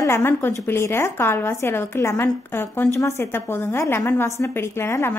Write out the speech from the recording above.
Lemon கொஞ்சம் பிழிகிற கால்வாசி அளவுக்கு லெமன் கொஞ்சமாக சேர்த்தா போதுங்க. லெமன் வாசனை பிடிக்கலன்னா லெமன்.